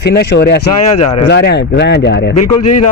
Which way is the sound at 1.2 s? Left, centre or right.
Left.